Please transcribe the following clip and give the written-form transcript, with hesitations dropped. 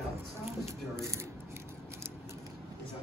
That sounds dirty. Is that